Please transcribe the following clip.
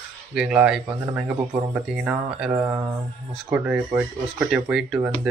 ஓகேங்களா? இப்போ வந்து நம்ம எங்கே போக போகிறோம் பார்த்தீங்கன்னா, ஒஸ்கோட்டையை போயிட்டு வந்து.